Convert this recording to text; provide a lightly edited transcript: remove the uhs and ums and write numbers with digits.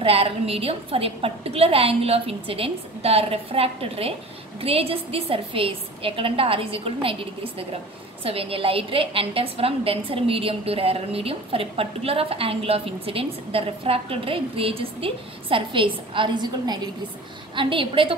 Rarer medium for a particular angle of incidence, the refracted ray grazes the surface. ఎక్కడంటే r is equal to 90 degrees దగ్గర. So when a light ray enters from denser medium to rarer medium for a particular of angle of incidence, the refracted ray grazes the surface r is equal to 90 degrees. అంటే ఎప్పుడైతే